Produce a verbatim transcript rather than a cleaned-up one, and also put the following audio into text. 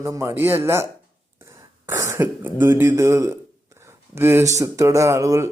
മടിയല്ല, ദുരിത ദേശത്തോടെ ആളുകൾ.